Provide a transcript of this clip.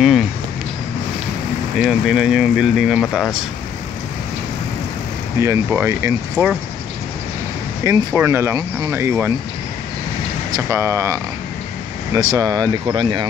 Ayan, tingnan nyo yung building na mataas. Yan po ay N4. N4 na lang ang naiwan. Tsaka nasa likuran niya.